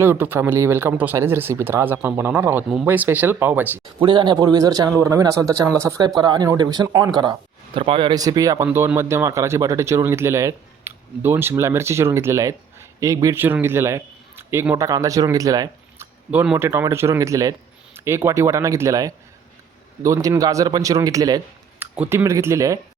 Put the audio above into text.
Hello YouTube family, welcome to Silence Recipe. तर आज आपण बनवणार आहोत मुंबई स्पेशल पावभाजी. पुढे जाण्यापूर्वी जर चॅनलवर नवीन असाल तर चॅनलला सबस्क्राईब करा आणि नोटिफिकेशन ऑन करा. तर पाहूया रेसिपी. आपण दोन मध्यम आकाराचे बटाटे चिरून घेतलेले आहेत, दोन शिमला मिरची चिरून घेतलेल्या आहेत, एक बीट चिरून घेतलेला आहे, एक मोठा कांदा चिरून घेतलेला आहे, दोन मोठे टोमॅटो चिरून घेतलेले आहेत, एक वाटी वाटाणा घेतलेला आहे, दोन तीन गाजर पण चिरून घेतलेले आहेत, कोथिंबीर घेतलेली आहे.